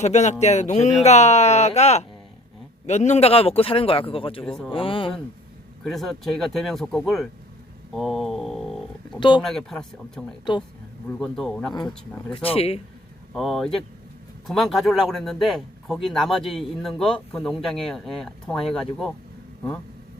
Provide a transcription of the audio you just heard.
저변 확대 농가가 예. 몇 농가가 먹고 사는 거야 그거 가지고. 그래서 아무튼 그래서 저희가 대명석곡을 엄청나게 팔았어요. 엄청나게 또? 팔았어요. 물건도 워낙 좋지만 그래서 그치. 이제 그만 가져오려고 그랬는데 거기 나머지 있는 거 그 농장에 통화해가지고.